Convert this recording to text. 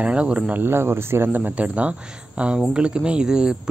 அதனால் ஒரு நல்ல ஒரு சிறந்த மெத்தட் தான். உங்களுக்குமே இது.